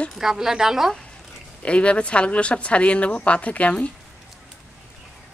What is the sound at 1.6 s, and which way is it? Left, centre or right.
Speech, left.